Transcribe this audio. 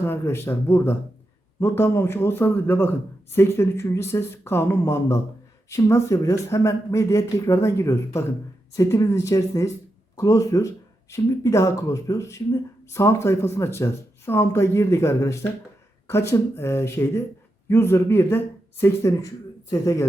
Arkadaşlar, burada not almamış olsanız bile bakın, 83. ses Kanun Mandal. Şimdi nasıl yapacağız? Hemen medyaya tekrardan giriyoruz. Bakın, setimizin içerisindeyiz. Close diyoruz. Şimdi bir daha close diyoruz. Şimdi sound sayfasını açacağız. Sound'a girdik arkadaşlar. Kaçın şeydi? User 1'de 83 sese geldi.